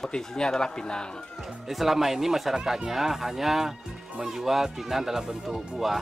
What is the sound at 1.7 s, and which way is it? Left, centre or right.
Speech, centre.